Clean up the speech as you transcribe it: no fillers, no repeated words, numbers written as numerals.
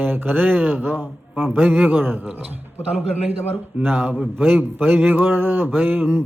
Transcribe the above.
ઘરે રહેતો હતો, પણ ભાઈ ભેગો રહેતો હતો. પોતાનું ઘર નહીં તમારું? ના, ભાઈ ભેગો રહેતો હતો, ભાઈ.